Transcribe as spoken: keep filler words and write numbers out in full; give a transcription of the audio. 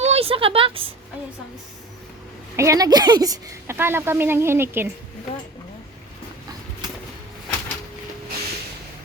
Oh, isa ka box. Ay, isang Ayan na guys. Nakahanap kami ng Heineken. Ga.